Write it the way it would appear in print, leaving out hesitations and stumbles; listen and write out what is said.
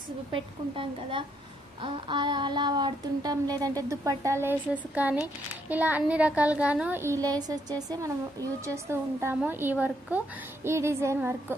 పెట్టుకుంటాం కదా, అలా వాడుతుంటాం. లేదంటే దుపట్టా లేసెస్ కానీ ఇలా అన్ని రకాలుగాను ఈ లేస్ వచ్చేసి మనం యూజ్ చేస్తూ ఉంటాము. ఈ వర్క్, ఈ డిజైన్ వర్క్.